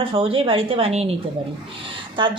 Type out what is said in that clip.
সহজেই বাড়িতে বানিয়ে নিতে পারি। তার।